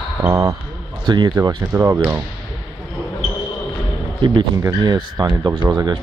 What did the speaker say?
A Trinity właśnie to robią. I Bittinger nie jest w stanie dobrze rozegrać.